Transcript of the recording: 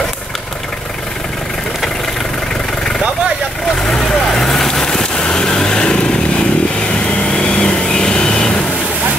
Давай, я трос забираю.